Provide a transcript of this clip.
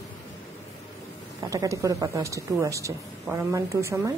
কাটাকাটি করে কত আসছে? 2 আসছে। পরম মান 2 সমান।